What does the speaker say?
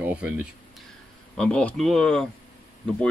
Aufwendig. Man braucht nur eine Boje.